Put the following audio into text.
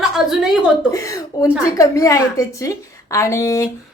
अजूनही होतो. उंची कमी आहे त्याची आणि.